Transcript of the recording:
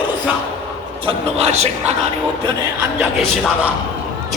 오사 전능하신 하나님 우편에 앉아 계시다가.